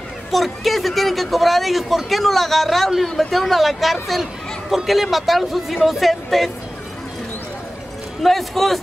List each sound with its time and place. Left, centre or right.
0.3 s speech: centre
8.2 s speech: centre